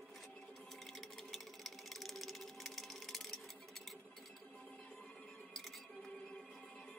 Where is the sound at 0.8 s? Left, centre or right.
Centre.